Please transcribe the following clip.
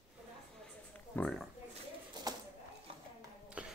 Naja.